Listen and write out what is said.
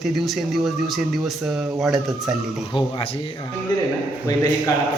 ते दिवसेंदिवस दिवसेंदिवस वाढतच चाललेली आहे. हो, अशी मंदिर आहे ना, पहिलं ही काळा.